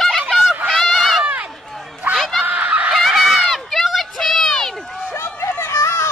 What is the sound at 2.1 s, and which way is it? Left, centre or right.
Snicker, centre.